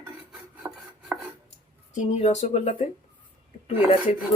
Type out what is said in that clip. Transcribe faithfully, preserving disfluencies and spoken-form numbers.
চিনির রসগোল্লাতে একটু এলাচের গুঁড়ো।